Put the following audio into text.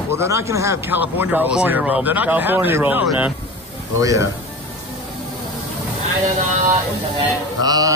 Well, they're not going to have California rolls here, bro. They're not going to have California roll, man. Oh, yeah.